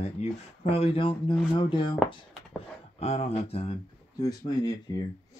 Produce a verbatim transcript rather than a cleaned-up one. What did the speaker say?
That you probably don't know, no doubt. I don't have time to explain it here.